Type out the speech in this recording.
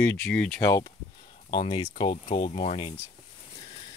Huge, huge help on these cold, cold mornings.